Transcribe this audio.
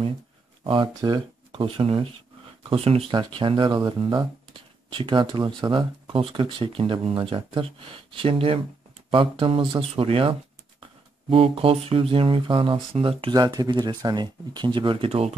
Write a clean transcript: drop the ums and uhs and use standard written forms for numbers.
Artı kosinüs. Kosinüsler kendi aralarında çıkartılırsa da cos 40 şeklinde bulunacaktır. Şimdi baktığımızda soruya bu cos 120 falan aslında düzeltebiliriz. Hani ikinci bölgede olduğu.